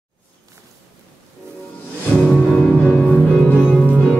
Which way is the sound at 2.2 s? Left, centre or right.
Centre.